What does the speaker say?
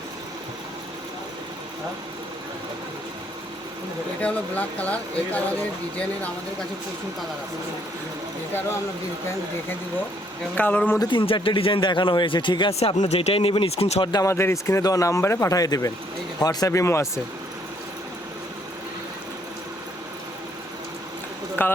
এটা হলো black colour. এই কালারের ডিজাইনের আমাদের কাছে প্রচুর কালার আছে। এটারও আমরা ডিজাইন দেখে দিব। কালোর মধ্যে তিন চারটে ডিজাইন দেখানো হয়েছে, ঠিক আছে? আপনি যেটাই নেবেন স্ক্রিনশট দিয়ে আমাদের স্ক্রিনে দেওয়া নাম্বারে পাঠিয়ে দেবেন। হোয়াটসঅ্যাপ ইমো আছে। কালার।